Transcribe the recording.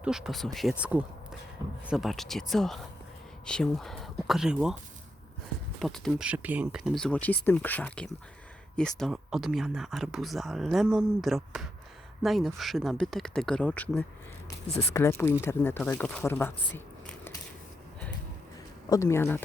Tuż po sąsiedzku. Zobaczcie, co się ukryło pod tym przepięknym, złocistym krzakiem. Jest to odmiana arbuza Lemon Drop. Najnowszy nabytek tegoroczny ze sklepu internetowego w Chorwacji. Odmiana